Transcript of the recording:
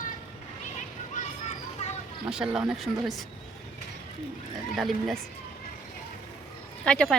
মাশাআল্লাহ অনেক সুন্দর হয়েছে ডালিম গাছ। কাইটা পায়।